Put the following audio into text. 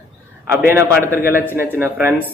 அப்படியே நான் படுத்திருக்கல சின்ன சின்ன ஃப்ரெண்ட்ஸ்.